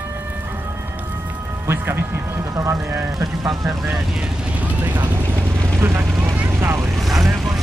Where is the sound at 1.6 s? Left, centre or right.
Right.